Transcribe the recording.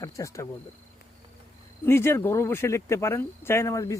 চেষ্টা করবেন। নিজের ঘরে বসে লিখতে পারেন, জায়নামাজ।